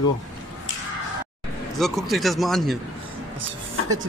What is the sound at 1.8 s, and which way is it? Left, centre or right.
Speech, centre.